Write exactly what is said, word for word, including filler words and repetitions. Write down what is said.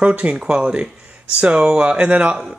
Protein quality. So, uh, and then uh,